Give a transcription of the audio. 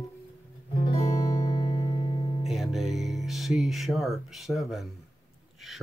And a C sharp 7.